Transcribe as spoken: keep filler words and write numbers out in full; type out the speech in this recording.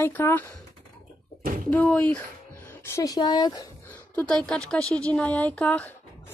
Jajka. Było ich sześć jajek. Tutaj kaczka siedzi na jajkach.